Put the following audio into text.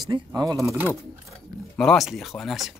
والله مقلوب، مراسلي يا اخوان، اسف.